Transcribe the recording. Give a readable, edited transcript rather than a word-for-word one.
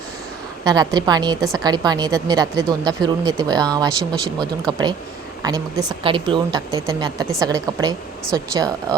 रात्री पाणी येतं, सकाळी पाणी येतात. मी रात्री दोनदा फिरून घेते वॉशिंग मशीनमधून कपडे आणि मग ते सकाळी पिळून टाकते. तर मी आत्ता ते सगळे कपडे स्वच्छ.